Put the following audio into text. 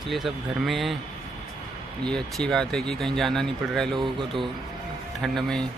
इसलिए सब घर में हैं। ये अच्छी बात है कि कहीं जाना नहीं पड़ रहा है लोगों को, तो ठंड में।